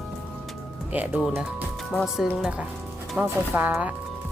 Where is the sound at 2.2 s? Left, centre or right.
Centre.